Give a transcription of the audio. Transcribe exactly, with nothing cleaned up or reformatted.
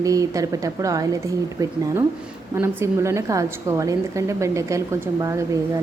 తడిపేటప్పుడు oil అయితే heat పెట్టినాను. మనం సిమ్లోనే కాల్చుకోవాలి, ఎందుకంటే బెండకాయలు కొంచెం బాగా వేగాలి.